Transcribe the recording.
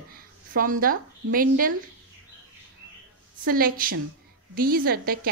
From the Mendel selection. These are the